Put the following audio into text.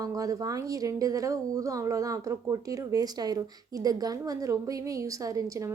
அது வாங்கி 2 தடவை ஊதும், அவ்வளோதான். அப்புறம் கொட்டிடும், வேஸ்ட் ஆயிரும். இந்த கன் வந்து ரொம்பவுமே யூஸாக இருந்துச்சு. நம்ம.